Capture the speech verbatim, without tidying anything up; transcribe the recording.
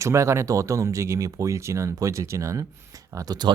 주말간에 또 어떤 움직임이 보일지는 보여질지는 아, 또 더.